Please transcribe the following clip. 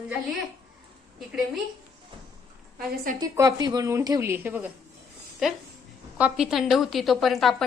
झाली आहे. इकडे मी माझ्यासाठी कॉफी बनवून ठेवली. हे बघा, तर कॉफी थंड होती तोपर्यंत आपण.